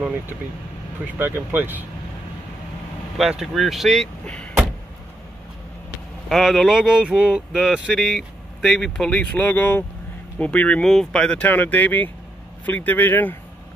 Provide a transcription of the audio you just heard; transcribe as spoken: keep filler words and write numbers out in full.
No need to be pushed back in place. Plastic rear seat. Uh, the logos will, the City Davie Police logo will be removed by the Town of Davie Fleet Division.